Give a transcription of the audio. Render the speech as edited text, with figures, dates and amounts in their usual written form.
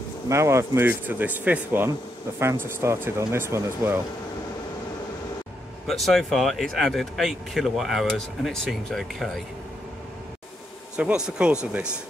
Now I've moved to this fifth one, the fans have started on this one as well. But so far it's added 8 kilowatt hours and it seems okay. So what's the cause of this?